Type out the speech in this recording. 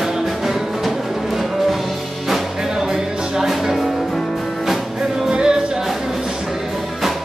And I wish I could, and I wish I could say.